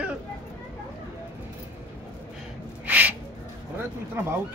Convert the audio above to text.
अरे तू इतना भावुक।